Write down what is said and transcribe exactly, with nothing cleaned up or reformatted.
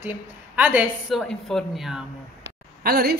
Adesso inforniamo. Allora,